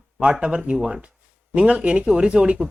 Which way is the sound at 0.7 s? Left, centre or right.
Centre.